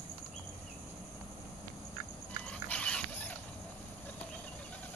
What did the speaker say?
(no speech)